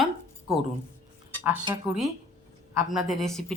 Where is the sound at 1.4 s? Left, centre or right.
Centre.